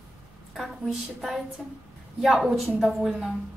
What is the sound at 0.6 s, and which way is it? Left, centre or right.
A woman's voice, centre.